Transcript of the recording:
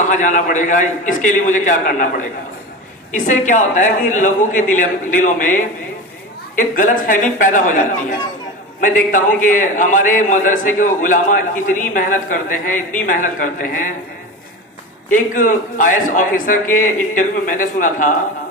कहाँ जाना पड़ेगा, इसके लिए मुझे क्या करना पड़ेगा। इससे क्या होता है कि लोगों के दिलों में एक गलत फहमी पैदा हो जाती है। मैं देखता हूँ कि हमारे मदरसे के उलामा इतनी मेहनत करते हैं, इतनी मेहनत करते हैं। एक आईएएस ऑफिसर के इंटरव्यू में मैंने सुना था।